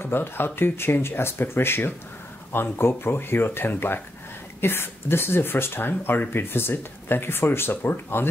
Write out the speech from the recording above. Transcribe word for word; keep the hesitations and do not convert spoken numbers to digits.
About how to change aspect ratio on GoPro Hero ten Black. If this is your first time or repeat visit, thank you for your support. On